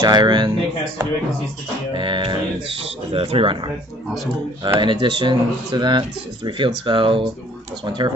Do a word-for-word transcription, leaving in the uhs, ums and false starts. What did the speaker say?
Gyron, Nick has to do it because he's the G O. And the three Reinhardt. Awesome. Uh, in addition to that, three Field Spell, plus one Terraform.